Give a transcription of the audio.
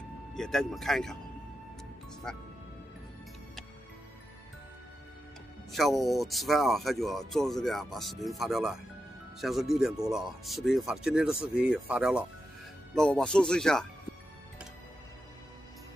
也带你们看一看啊。吃饭。下午吃饭啊，喝酒啊，坐这个啊，把视频发掉了。现在是6点多了啊，视频发，今天的视频也发掉了。那我把收拾一下。